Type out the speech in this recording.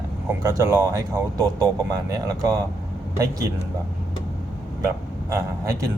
ผมก็จะรอให้เขาตัวโตประมาณนี้แล้วก็ให้กินแบบ ให้กิน